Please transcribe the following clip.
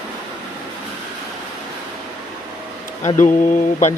ดูบรร